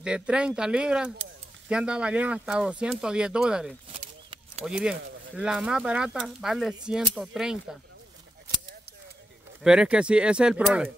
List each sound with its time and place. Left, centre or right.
0.0 s speech: centre
3.9 s a sound: right
4.6 s speech: centre
9.6 s speech: centre